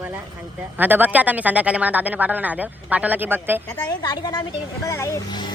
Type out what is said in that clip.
मला सांगतं. हा, तर बघते आता मी संध्याकाळी. मला दादाने पाठवलं ना, पाठवलं की बघते. आता हे गाडीचं नाव मी ठेवीन. हे बघा गाई.